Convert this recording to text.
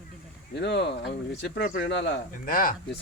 నేను చెప్పినప్పుడు వినాలా? ఏందా?